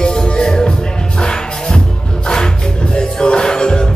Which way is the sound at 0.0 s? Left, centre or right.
Centre.